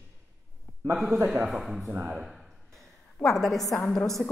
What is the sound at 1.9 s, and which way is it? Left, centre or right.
Speech, right.